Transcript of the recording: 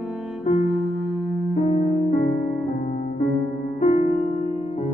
(no speech)